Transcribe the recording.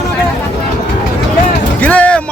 কিরে?